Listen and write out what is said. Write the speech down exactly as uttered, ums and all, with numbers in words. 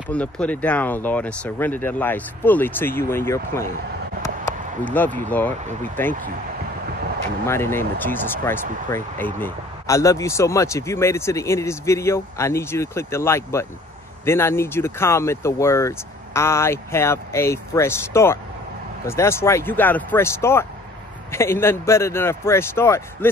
Them to put it down, Lord, and surrender their lives fully to you and your plan. We love you, Lord, and we thank you. In the mighty name of Jesus Christ, we pray. Amen. I love you so much. If you made it to the end of this video, I need you to click the like button. Then I need you to comment the words, I have a fresh start. 'Cause that's right, you got a fresh start. Ain't nothing better than a fresh start. Listen.